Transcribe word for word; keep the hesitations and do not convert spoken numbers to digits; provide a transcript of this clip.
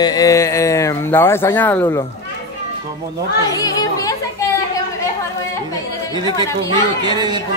Eh, eh, ¿la vas a extrañar, Lulo? ¿Cómo no? Ay, y, y fíjese que, que mejor voy a despedir de Dice que conmigo quiere.